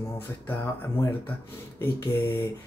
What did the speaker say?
Está muerta y que